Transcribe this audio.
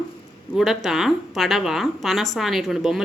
ఉడత, పడవ, పనస అనేటువంటి బొమ్మలు.